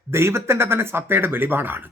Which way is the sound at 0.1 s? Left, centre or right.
Right.